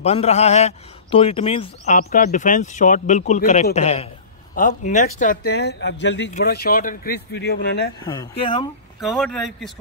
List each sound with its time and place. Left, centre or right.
0.0 s a man's voice: left
8.0 s speech: centre
9.0 s a man's voice: centre